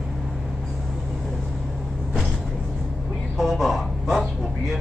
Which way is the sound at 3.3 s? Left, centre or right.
Centre.